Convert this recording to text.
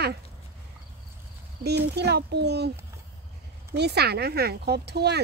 ดินที่เราปรุง มีสารอาหารครบถ้วน